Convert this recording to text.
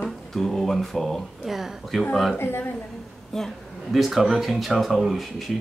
2014. Yeah. Okay. 11, 11. Yeah. This Cavalier King Charles, how old is she?